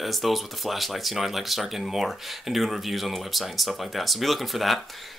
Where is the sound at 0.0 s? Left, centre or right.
Centre.